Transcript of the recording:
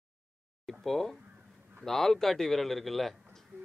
இப்போது இந்த ஆள்காட்டி விரல் இருக்குல்ல,